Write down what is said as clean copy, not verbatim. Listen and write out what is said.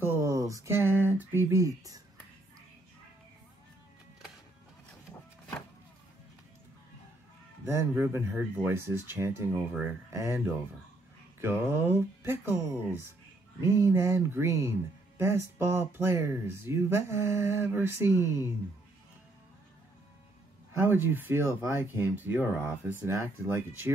Pickles can't be beat. Then Reuben heard voices chanting over and over. Go Pickles! Mean and green, best ball players you've ever seen. How would you feel if I came to your office and acted like a cheerleader?